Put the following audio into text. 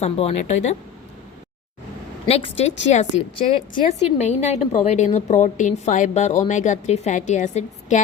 സംഭവമാണ് കേട്ടോ ഇത്. Next chia seed. Chia seed മെയിനായിട്ടും പ്രൊവൈഡ് ചെയ്യുന്നത് protein, fibre, omega-3 fatty acid,